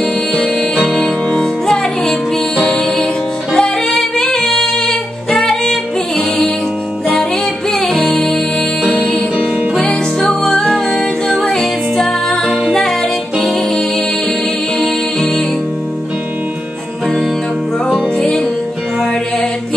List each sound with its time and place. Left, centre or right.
0.0 s music: centre
0.9 s music: left
1.4 s music: centre
3.5 s music: centre
7.7 s music: centre
10.1 s music: centre